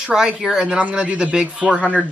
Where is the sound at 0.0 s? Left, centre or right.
Centre.